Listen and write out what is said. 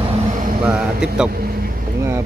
Và tiếp tục cũng.